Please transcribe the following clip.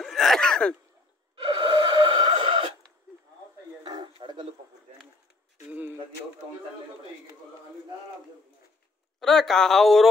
अरे कहा और।